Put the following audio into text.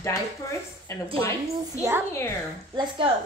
Diapers and wipes in here. Let's go.